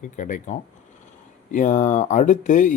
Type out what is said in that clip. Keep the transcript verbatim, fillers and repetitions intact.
கிடைக்கும். அடுத்து.